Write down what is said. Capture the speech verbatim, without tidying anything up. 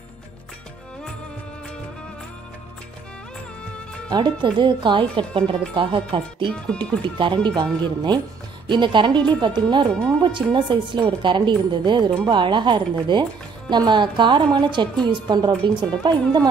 அடுத்தது காய் கட் பண்ணுறதுக்காக கத்தி, குட்டி குட்டி கரண்டி வாங்கியிருந்தேன். இந்த கரண்டிலே பார்த்திங்கன்னா ரொம்ப சின்ன சைஸில் ஒரு கரண்டி இருந்தது. அது ரொம்ப அழகாக இருந்தது. நம்ம காரமான சட்னி யூஸ் பண்ணுறோம் அப்படின்னு சொல்கிறப்ப இந்த மாதிரி.